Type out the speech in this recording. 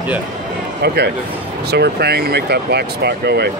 Yeah. Okay. So we're praying to make that black spot go away.